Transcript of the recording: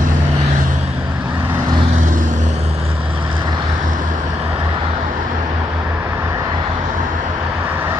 (no speech)